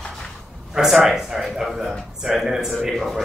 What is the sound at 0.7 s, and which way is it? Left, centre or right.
Speech, centre.